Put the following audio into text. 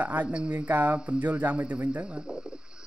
អាចនឹងមានការពន្យល់យ៉ាងម៉េចទៅវិញទៅបាទ?